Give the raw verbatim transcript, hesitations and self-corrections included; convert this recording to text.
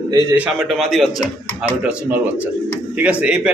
এই যে সামনেটা মাদি বাচ্চা আর ওটা হচ্ছে নর বাচ্চা, ঠিক আছে? এই।